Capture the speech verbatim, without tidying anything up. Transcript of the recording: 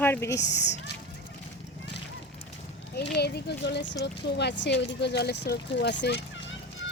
Bridge. এই যে এদিকেও জলের স্রোত খুব আছে, ওদিকেও জলের স্রোত খুব আছে।